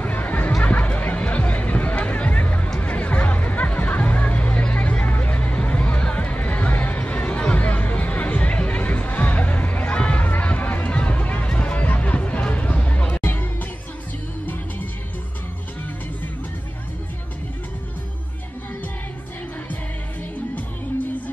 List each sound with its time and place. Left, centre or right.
0.0 s a sound: left
0.5 s music: centre
0.7 s music: left
13.2 s music: left